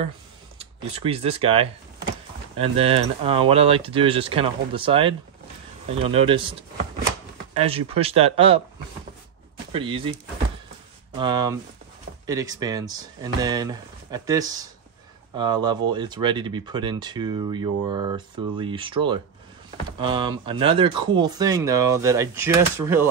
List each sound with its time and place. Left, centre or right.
0.9 s speech: centre
9.7 s speech: centre
11.1 s speech: centre